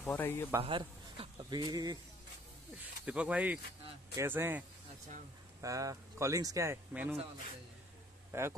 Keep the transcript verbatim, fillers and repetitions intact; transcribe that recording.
और आइए बाहर। अभी दीपक भाई हाँ। कैसे हैं? अच्छा। कॉलिंग्स क्या है मेनू में?